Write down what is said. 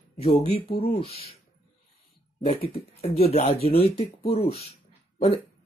যোগী পুরুষ নাকি একজন রাজনৈতিক পুরুষ? মানে।